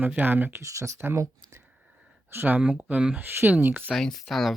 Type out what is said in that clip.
Rozmawiałem jakiś czas temu, że mógłbym silnik zainstalować.